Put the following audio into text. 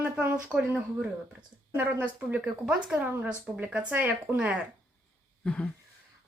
Напевно, в школі не говорили про це. Народна Республіка і Кубанська Народна Республіка — це як УНР. Угу.